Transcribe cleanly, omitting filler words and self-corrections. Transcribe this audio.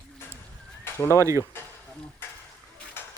ചൂണ്ട മാറ്റിക്കോ.